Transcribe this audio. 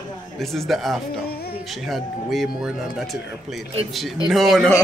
This is the after. She had way more than that in her plate. And she, no.